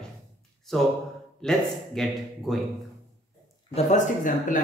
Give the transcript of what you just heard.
So let's get going. The first example